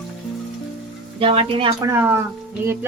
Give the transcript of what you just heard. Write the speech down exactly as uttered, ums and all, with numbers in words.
ज्या वाटीने आपण हे घेतलं.